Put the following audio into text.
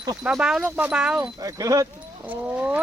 เบาๆลูกเบา ไปขึ้น ๆ โอ้